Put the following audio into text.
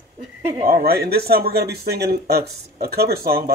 All right, and this time we're going to be singing a cover song by